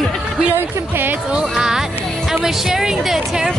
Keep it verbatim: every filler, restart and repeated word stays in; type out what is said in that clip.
We don't compare, it's all art. And we're sharing the Terra.